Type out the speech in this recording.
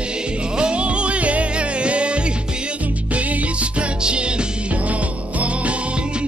Oh yeah. Feel the way you're scratching on.